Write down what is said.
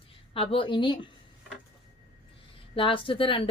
അപ്പോൾ ഇനി ലാസ്റ്റത്തെ രണ്ട്.